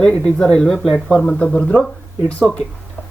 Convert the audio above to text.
It is a railway platform ಅಂತ ಬರೆದ್ರು it's okay.